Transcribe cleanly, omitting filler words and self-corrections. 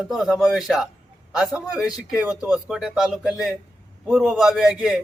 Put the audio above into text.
ಸಮಾವೇಶ. ಆ ಸಮಾವೇಶಕ್ಕೆ ಇವತ್ತು ಹೊಸಕೋಟೆ ತಾಲೂಕಲ್ಲಿ ಪೂರ್ವಭಾವಿಯಾಗಿ.